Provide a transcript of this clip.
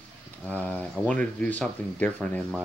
I wanted to do something different in my